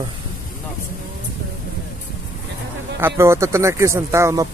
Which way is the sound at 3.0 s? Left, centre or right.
Centre.